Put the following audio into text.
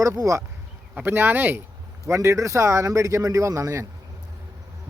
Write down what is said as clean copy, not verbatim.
പോവാ. അപ്പം ഞാനേ വണ്ടിയുടെ ഒരു സാധനം മേടിക്കാൻ വേണ്ടി വന്നാണ് ഞാൻ.